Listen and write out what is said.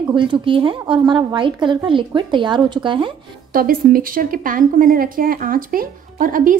घुल चुकी है और हमारा वाइट कलर का लिक्विड तैयार हो चुका है। तो अब इस मिक्सचर के पैन को मैंने रख लिया है आंच पे और अभी।